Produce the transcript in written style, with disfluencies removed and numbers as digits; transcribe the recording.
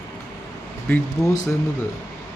Big boss എന്നത്.